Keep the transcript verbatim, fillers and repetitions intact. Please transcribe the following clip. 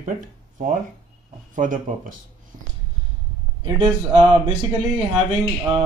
It for further purpose. It is uh, basically having uh,